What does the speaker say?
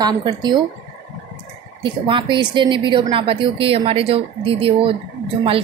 काम करती हूँ। ठीक, वहाँ पे इसलिए नहीं वीडियो बना पाती हूँ कि हमारे जो दीदी वो जो मालिक।